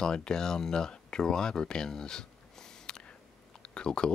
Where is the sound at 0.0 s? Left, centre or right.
Centre.